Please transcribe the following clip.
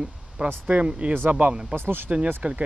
Простым и забавным. Послушайте несколько.